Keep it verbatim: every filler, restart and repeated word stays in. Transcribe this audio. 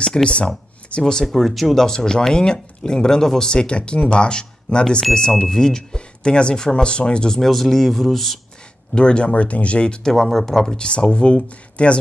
Descrição. Se você curtiu, dá o seu joinha. Lembrando a você que aqui embaixo, na descrição do vídeo, tem as informações dos meus livros, Dor de Amor Tem Jeito, Teu Amor Próprio Te Salvou, tem as